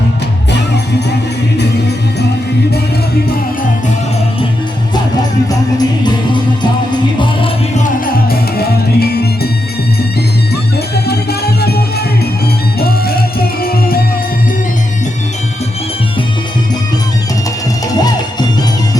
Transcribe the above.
चांदाची चांदणी येऊन खाली वारा भीमाला झाली. चांदाची चांदणी येऊन खाली वारा भीमाला झाली. प्रत्येकाने काढायचा मोबाईल.